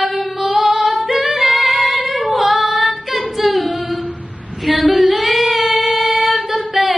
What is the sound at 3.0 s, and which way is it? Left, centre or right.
Singing, centre.